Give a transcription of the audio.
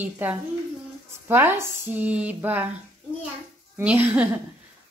Спасибо. Нет. Не.